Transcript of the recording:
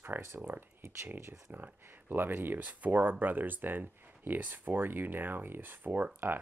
Christ the Lord. He changeth not. Beloved, he was for our brothers then. He is for you now. He is for us.